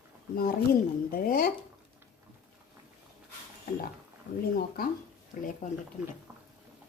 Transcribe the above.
മറിയുന്നുണ്ട്. കണ്ടോ? ഉള്ളി നോക്കാം, ഉള്ളിയൊക്കെ വന്നിട്ടുണ്ട്.